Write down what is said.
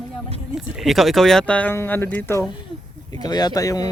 Ikaw yata ang ano dito. Ikaw yata yung